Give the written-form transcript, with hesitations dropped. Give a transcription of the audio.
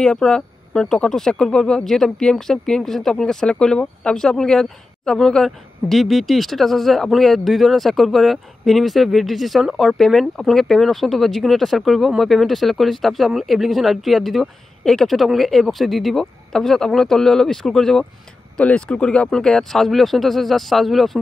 ইয়াৰ পৰা মানে টকাটো চেক কৰিব পাৰিব। যিহেতু আমি PM কিষাণ, PM কিষাণটো আপোনালোকে চিলেক্ট কৰি ল'ব। তাৰপিছত আপোনালোকে ইয়াত আপোনালোকৰ DBT status আছে, আপোনালোকে ইয়াত দুই ধৰণে চেক কৰিব পাৰে, বেনিফিচিয়াৰী ভেৰিফিকেশ্যন অৰ পে'মেণ্ট। আপোনালোকে পে'মেণ্ট অপশ্যনটো বা যিকোনো এটা চিলেক্ট কৰিব। মই পে'মেণ্টটো চিলেক্ট কৰিছোঁ। তাৰপিছত আপোনালোকে এপ্লিকেশ্যন আইডিটো ইয়াত দি দিব। এই কেপচাটো আপোনালোকে এই বক্সত দি দিব। তাৰপিছত আপোনালোকে তললৈ অলপ স্ক্ৰল কৰি যাব। তললৈ স্ক্ৰল কৰি আপোনালোকে ইয়াত চাৰ্চ বুলি অপশ্যনটো আছে, জাষ্ট চাৰ্চ বুলি অপশ্যন।